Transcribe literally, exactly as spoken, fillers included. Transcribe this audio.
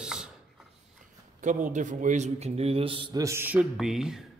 A couple of different ways we can do this. This should be